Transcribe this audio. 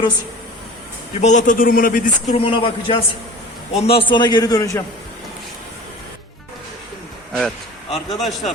Bir balata durumuna, bir disk durumuna bakacağız. Ondan sonra geri döneceğim. Evet. Arkadaşlar.